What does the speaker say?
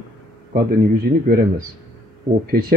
Kadının yüzünü göremez. O peçe.